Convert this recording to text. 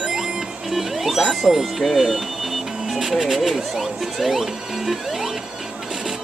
Cause that song's good. It's a great 80s songs too.